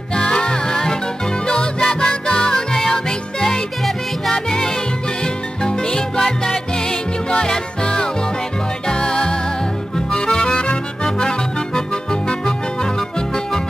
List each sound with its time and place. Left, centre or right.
0.1 s music: left
11.1 s accordion: centre